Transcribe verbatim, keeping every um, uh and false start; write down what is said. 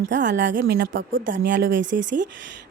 ఇంకా అలాగే మినపప్పు, ధనియాలు వేసేసి.